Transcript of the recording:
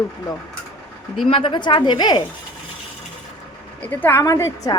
উঠলো। দিম্মা তোকে চা দেবে? এটা তো আমাদের চা।